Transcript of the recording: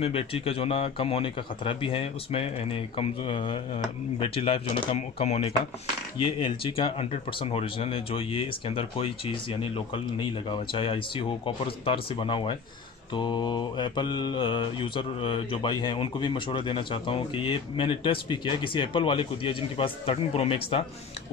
में बैटरी का जो ना कम होने का ख़तरा भी है उसमें, यानी कम बैटरी लाइफ जो ना कम होने का। ये LG का 100% ओरिजिनल है, जो ये इसके अंदर कोई चीज़ यानी लोकल नहीं लगा हुआ, चाहे IC हो, कॉपर तार से बना हुआ है। तो एप्पल यूज़र जो भाई हैं उनको भी मशवरा देना चाहता हूँ कि ये मैंने टेस्ट भी किया, किसी एप्पल वाले को दिया जिनके पास 13 प्रो मैक्स था।